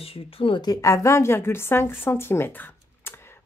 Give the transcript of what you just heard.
Je suis tout noté à 20,5 cm.